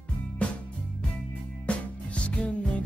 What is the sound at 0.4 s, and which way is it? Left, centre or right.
Music, left.